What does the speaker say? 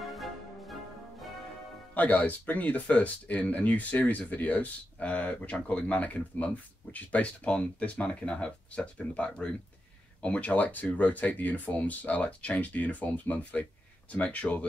Hi guys, bringing you the first in a new series of videos, which I'm calling Manikin of the Month, which is based upon this mannequin I have set up in the back room, on which I like to rotate the uniforms. I like to change the uniforms monthly to make sure